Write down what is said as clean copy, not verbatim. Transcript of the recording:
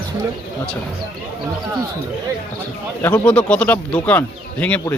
ছিল। আচ্ছা। অনেক কিছুই ছিল। আচ্ছা, এখন পর্যন্ত কতটা দোকান ভেঙে পড়েছে?